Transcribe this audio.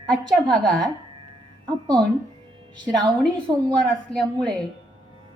आजच्या भागात आपण श्रावणी सोमवार असल्यामुळे.